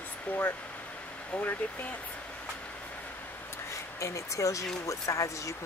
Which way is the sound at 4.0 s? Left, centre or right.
Left.